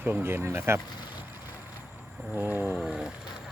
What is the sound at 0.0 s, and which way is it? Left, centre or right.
Speech, right.